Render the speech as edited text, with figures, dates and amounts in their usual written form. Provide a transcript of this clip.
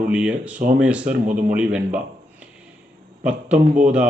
அருளிய சோமேசர் முதுமொழி வெண்பா. 19.